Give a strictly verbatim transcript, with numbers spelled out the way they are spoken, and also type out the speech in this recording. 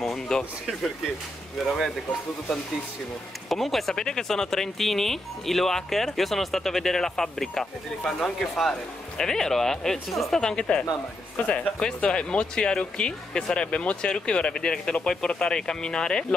Mondo. Sì, perché veramente costa tutto tantissimo. Comunque sapete che sono trentini i Loacker? Io sono stato a vedere la fabbrica. E te li fanno anche fare. È vero, eh? Ci sei stato anche te? Mamma che Cos'è? Questo è Mochi Aruki, che sarebbe Mochi Aruki, vorrebbe dire che te lo puoi portare e camminare.